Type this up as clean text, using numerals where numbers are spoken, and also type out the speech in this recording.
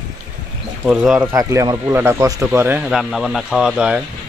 ওর জ্বর থাকলে আমার পোলাটা কষ্ট করে, রান্না বান্না খাওয়া দাওয়ায়।